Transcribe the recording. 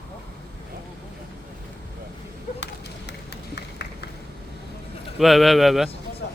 왜?